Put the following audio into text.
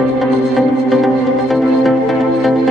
(no speech)